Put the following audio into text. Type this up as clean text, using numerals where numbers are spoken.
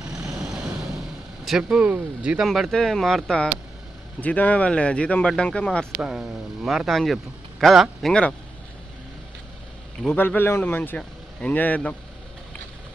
చెప్పు, జీతం పడితే మారుతా, జీతమే పడలే, జీతం పడ్డాక మారుతా అని చెప్పు కదా లింగరావు. భూపాలపల్లి ఉండు, మంచిగా ఎంజాయ్ చేద్దాం.